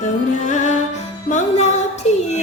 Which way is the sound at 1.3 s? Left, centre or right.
Left.